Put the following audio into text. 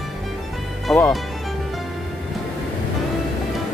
好不好？